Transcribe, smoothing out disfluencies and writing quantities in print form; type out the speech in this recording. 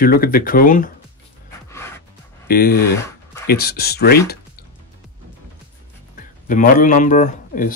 You look at the cone, it's straight. The model number is